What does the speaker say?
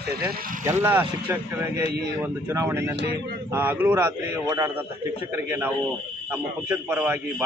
ಇದೆ. ಎಲ್ಲ ಶಿಕ್ಷಕರಿಗೆ ಈ ಒಂದು ಚುನಾವಣೆಯಲ್ಲಿ ಹಗಲು ರಾತ್ರಿ ಓಡಾಡಿದಂಥ ಶಿಕ್ಷಕರಿಗೆ ನಾವು ನಮ್ಮ ಪಕ್ಷದ ಪರವಾಗಿ.